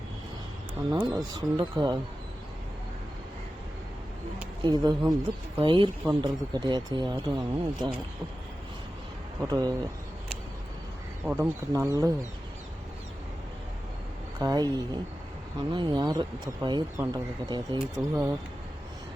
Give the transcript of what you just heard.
ஆனால் சுண்டைக்காய் இதை வந்து பயிர் பண்ணுறது கிடையாது யாரும். இதை ஒரு உடம்புக்கு நல்ல காய். ஆனால் யாரும் இதை பயிர் பண்ணுறது கிடையாது. இதுவாக.